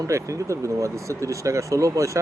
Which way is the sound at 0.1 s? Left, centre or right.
Right.